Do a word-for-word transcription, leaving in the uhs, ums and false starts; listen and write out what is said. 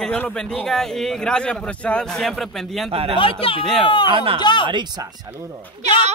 Que Dios los bendiga y gracias por estar siempre pendientes de nuestros videos. Ana, Marixa, saludos.